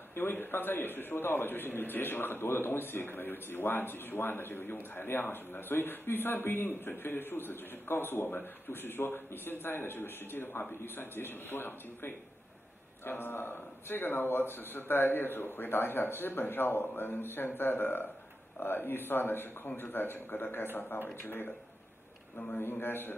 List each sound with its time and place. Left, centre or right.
0.1 s a man's voice: left
22.6 s a man's voice: left